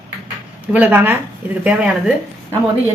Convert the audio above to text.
இவ்வளோ தாங்க இதுக்கு தேவையானது. நம்ம வந்து.